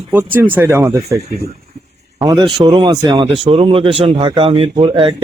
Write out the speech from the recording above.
পশ্চিম সাইডে আমাদের ফ্যাক্টরি। আমাদের শোরুম আছে, আমাদের শোরুম লোকেশন ঢাকা মিরপুর 1।